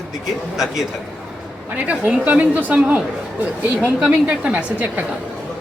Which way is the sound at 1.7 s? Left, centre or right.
Right.